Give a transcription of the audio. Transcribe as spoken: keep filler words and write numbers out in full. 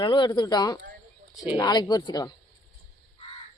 அளவு எடுத்துக்கிட்டோம். நாளைக்கு பொரிச்சுக்கலாம்.